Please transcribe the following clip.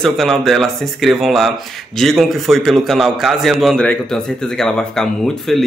O canal dela, se inscrevam lá. Digam que foi pelo canal Casinha do André, que eu tenho certeza que ela vai ficar muito feliz.